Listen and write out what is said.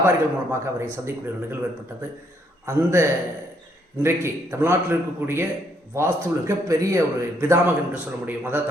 வியாபாரிகள் மூலமாக அவரை சந்திக்கக்கூடிய ஒரு நிகழ்வு ஏற்பட்டது. அந்த இன்றைக்கு தமிழ்நாட்டில் இருக்கக்கூடிய வாஸ்துவில் மிகப்பெரிய ஒரு பிதாமகன் என்று சொல்ல முடியும். அதாவது.